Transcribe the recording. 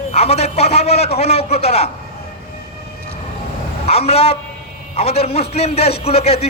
আমাদের কথা বলা কখনো উগ্রতা না। আমরা আমাদের মুসলিম দেশগুলোকে দুই